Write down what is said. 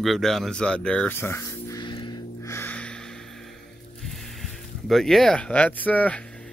Go down inside there. So, but yeah, that's.